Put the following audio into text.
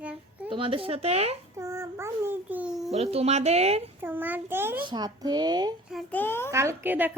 তোমাদের সাথে বলো, তোমাদের সাথে কালকে দেখা।